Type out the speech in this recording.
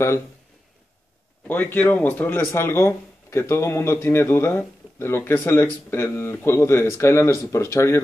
Tal? Hoy quiero mostrarles algo que todo mundo tiene duda de lo que es el juego de Skylanders Supercharger.